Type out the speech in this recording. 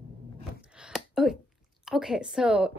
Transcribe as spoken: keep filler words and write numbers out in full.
Okay, okay, so.